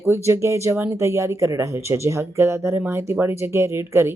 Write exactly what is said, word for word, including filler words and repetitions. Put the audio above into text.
કોઈક જગ્યાએ જવાની તૈયારી કરી રહેલ છે, જે હકીકત આધારે માહિતીવાળી જગ્યાએ રેડ કરી.